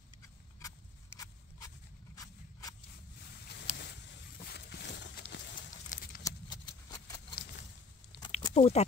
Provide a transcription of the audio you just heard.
ปูตัด